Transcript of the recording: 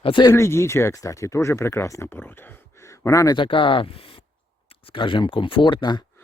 А це глідічія, кстати, теж прекрасна порода. Вона не така, скажімо, комфортна.